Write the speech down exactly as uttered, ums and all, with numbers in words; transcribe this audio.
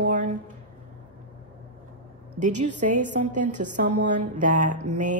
Did you say something to someone that may